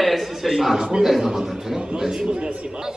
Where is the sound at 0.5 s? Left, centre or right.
Centre.